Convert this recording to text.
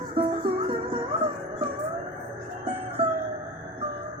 (no speech)